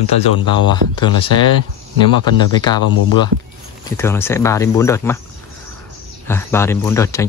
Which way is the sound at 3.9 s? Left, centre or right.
Centre.